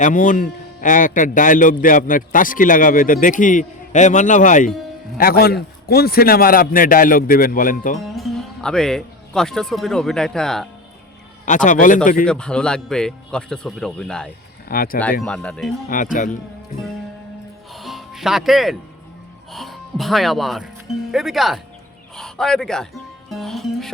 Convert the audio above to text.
এমন একটা ডায়লগ দিয়ে আপনার তাসকি লাগাবে। তো দেখি, এ মান্না ভাই, এখন কোন সিনেমার আপনি ডায়লগ দেবেন বলেন তো? আমি কষ্ট ছবির অভিনয়টা। আচ্ছা, বলেন তো কি? দর্শকের ভালো লাগবে কষ্ট ছবির অভিনয়। আচ্ছা। নায়ক মান্না দে। আচ্ছা। শাকিল ভাই আমার, এদিকে আয়, আয় এদিকে আয়।